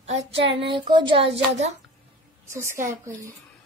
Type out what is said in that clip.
और चैनल को ज़्यादा से ज़्यादा सब्सक्राइब करें।